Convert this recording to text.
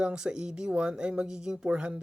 Sa ED1 ay magiging 400.